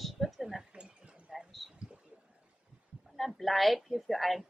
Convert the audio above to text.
Schritte nach hinten in deine schiefe Ebene. Und dann bleib hier für ein